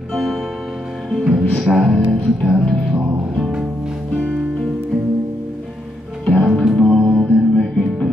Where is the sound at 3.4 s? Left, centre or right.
Centre.